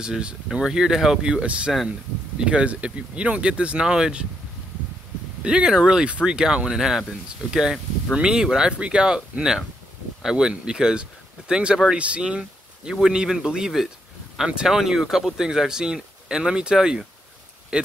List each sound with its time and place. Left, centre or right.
0.0 s speech: centre
5.4 s speech: centre